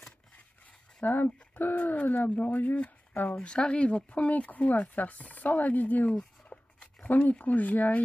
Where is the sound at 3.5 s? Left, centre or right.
Centre; by 6.1 s left.